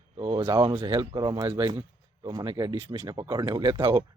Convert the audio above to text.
તો જવાનું છે હેલ્પ કરવા મહેશભાઈની. તો મને કે ડિશમિશને પકડને એવું લેતા હો.